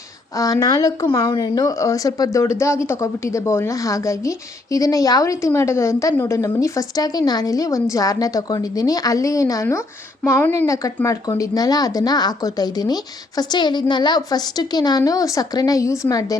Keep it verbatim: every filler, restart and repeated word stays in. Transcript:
ನಾಲ್ಕು ಮಾವಿನಹಣ್ಣು ಸ್ವಲ್ಪ ದೊಡ್ಡದಾಗಿ ತಗೊಬಿಟ್ಟಿದ್ದೆ ಬೌಲ್ನ. ಹಾಗಾಗಿ ಇದನ್ನು ಯಾವ ರೀತಿ ಮಾಡೋದು ಅಂತ ನೋಡೋಣ ಬನ್ನಿ. ಫಸ್ಟಾಗಿ ನಾನಿಲ್ಲಿ ಒಂದು ಜಾರನ್ನ ತಗೊಂಡಿದ್ದೀನಿ. ಅಲ್ಲಿಗೆ ನಾನು ಮಾವಿನಹಣ್ಣನ್ನ ಕಟ್ ಮಾಡ್ಕೊಂಡಿದ್ನಲ್ಲ ಅದನ್ನು ಹಾಕೋತಾ ಇದ್ದೀನಿ. ಫಸ್ಟೇ ಹೇಳಿದ್ನಲ್ಲ, ಫಸ್ಟಕ್ಕೆ ನಾನು ಸಕ್ಕರೆನ ಯೂಸ್ ಮಾಡಿದೆ.